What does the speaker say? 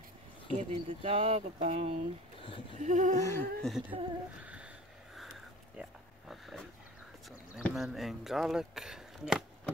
Giving the dog a bone. Yeah, lovely. Some lemon and garlic. Yeah.